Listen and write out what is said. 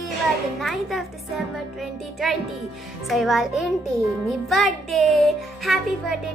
ఇవాళ 9th of December 2020. So ఇవాళ ఏంటి? నీ birthday. Happy birthday.